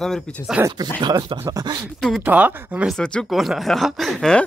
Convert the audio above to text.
मेरे पीछे से। अरे तू था साला, तू था, मैं सोचूं कौन आया है।